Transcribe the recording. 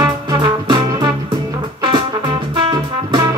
(no speech)